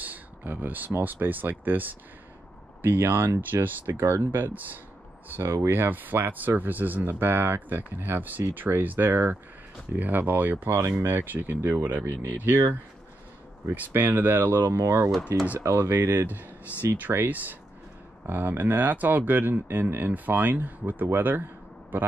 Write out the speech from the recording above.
Of a small space like this beyond just the garden beds. So we have flat surfaces in the back that can have seed trays there. You have all your potting mix, you can do whatever you need here. We expanded that a little more with these elevated seed trays. And that's all good and fine with the weather.